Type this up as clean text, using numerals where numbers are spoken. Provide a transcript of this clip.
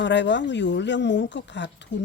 อะไรวะอยู่เลี้ยงหมูก็ขาดทุน